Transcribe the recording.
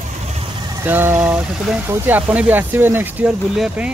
ତ ସେଥିପାଇଁ କହୁଛି, ଆପଣ ବି ଆସିବେ ନେକ୍ସଟ ଇୟର୍ ବୁଲିବା ପାଇଁ।